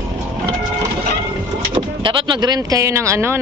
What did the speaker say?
Dapat mag-rent kayo ng ano,